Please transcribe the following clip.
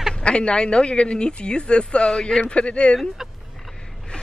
I know you're gonna need to use this, so you're gonna put it in.